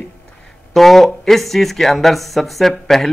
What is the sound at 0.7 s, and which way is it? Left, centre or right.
Speech, centre.